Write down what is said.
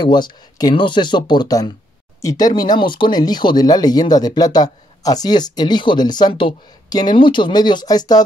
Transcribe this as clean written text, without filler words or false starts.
Leguas que no se soportan. Y terminamos con el hijo de la leyenda de plata, así es, el hijo del santo, quien en muchos medios ha estado.